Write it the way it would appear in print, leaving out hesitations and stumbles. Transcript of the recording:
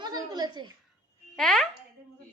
তুলেছে। হ্যাঁ।